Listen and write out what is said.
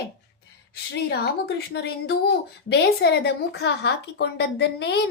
ಶ್ರೀರಾಮಕೃಷ್ಣರೆಂದೂ ಬೇಸರದ ಮುಖ ಹಾಕಿಕೊಂಡದ್ದನ್ನೇ.